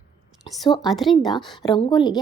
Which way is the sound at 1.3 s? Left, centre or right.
Centre.